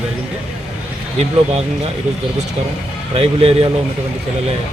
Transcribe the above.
జరిగింది. దీంట్లో భాగంగా ఈరోజు దురదృష్టకరం ట్రైబల్ ఏరియాలో ఉన్నటువంటి పిల్లలే.